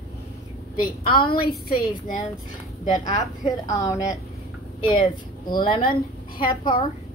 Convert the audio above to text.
The only seasonings that I put on it is lemon pepper.